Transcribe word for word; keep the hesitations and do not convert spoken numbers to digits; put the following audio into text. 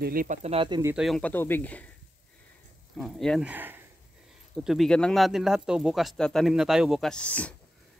Lilipat na natin dito yung patubig. Oh, ayan. Tutubigan lang natin lahat to. Bukas, tatanim na tayo bukas.